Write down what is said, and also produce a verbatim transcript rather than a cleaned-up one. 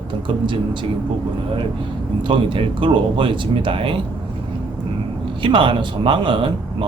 어떤 금전적인 부분을 융통이 될 걸로 보여집니다. 음, 희망하는 소망은 뭐.